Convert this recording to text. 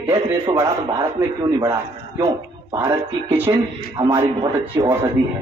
Death ratio बढ़ा तो भारत में क्यों नहीं बढ़ा? क्यों? भारत की किचन हमारी बहुत अच्छी औषधि है।